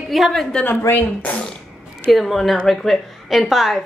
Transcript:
If you haven't done a brain, get them on out right quick. In 5.